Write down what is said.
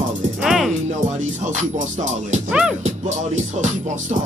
I don't even know why these hoes keep on stalling. But all these hoes keep on stalling.